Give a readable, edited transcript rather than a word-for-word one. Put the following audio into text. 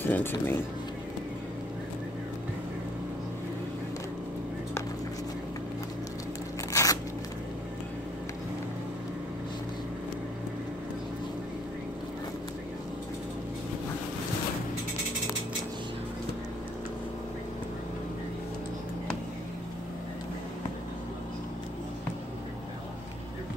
To me.